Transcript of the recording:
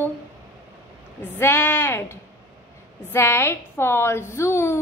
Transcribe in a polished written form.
Z. Z for zoo.